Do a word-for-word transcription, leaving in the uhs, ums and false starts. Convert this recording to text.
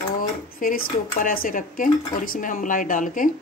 और फिर इसके ऊपर ऐसे रख के और इसमें हम मलाई डाल के।